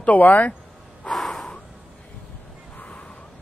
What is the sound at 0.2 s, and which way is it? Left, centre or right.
Speech, left.